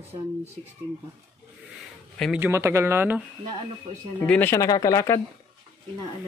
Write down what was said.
2016 pa. Ay, medyo matagal na ano. Na ano po siya na. Hindi na siya nakakalakad. Inaano.